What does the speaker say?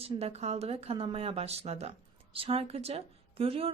İçinde kaldı ve kanamaya başladı. Şarkıcı, "Görüyorum.